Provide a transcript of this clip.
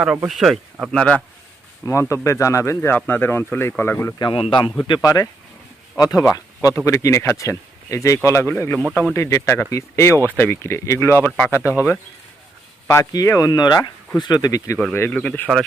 আর অবশ্যই আপনারা মন্তব্যে জানাবেন যে আপনাদের অঞ্চলে এই কলাগুলো কেমন দাম হতে পারে অথবা কত করে কিনে খাচ্ছেন। এই যে এই কলাগুলো, এগুলো মোটামুটি 1.5 টাকা পিস এই অবস্থায় বিক্রি। এগুলো আবার পাকাতে হবে, পাকিয়ে অন্যরা খুচরোতে বিক্রি করবে। এগুলো কিন্তু সরাসরি।